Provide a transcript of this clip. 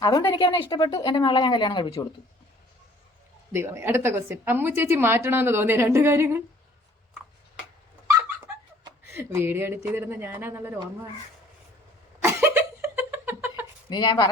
അതുകൊണ്ട് എനിക്ക് അവനെ ഇഷ്ടപ്പെട്ടു. എന്റെ മകളെ ഞാൻ കല്യാണം കഴിപ്പിച്ചു കൊടുത്തു. ദൈവമേ. അടുത്ത ക്വസ്റ്റ്യൻ, അമ്മു ചേച്ചി മാറ്റണമെന്ന് തോന്നിയ രണ്ട് കാര്യങ്ങൾ. വീഡിയോ എഡിറ്റ് ചെയ്തിരുന്ന ഞാനാന്നുള്ളൊരു ഓർമ്മ വേണം. നീ ഞാൻ.